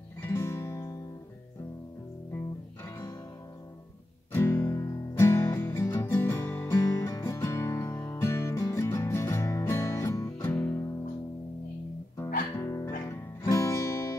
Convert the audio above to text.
(no speech)